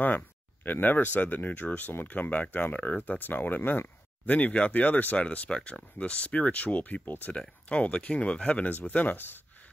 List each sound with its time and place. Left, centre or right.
0.7 s speech: left
4.3 s speech: left
5.2 s speech: left
8.6 s speech: left